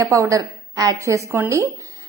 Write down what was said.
Powder add చేసుకోండి.